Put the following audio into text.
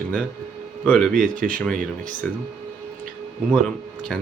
De böyle bir etkileşime girmek istedim. Umarım kendi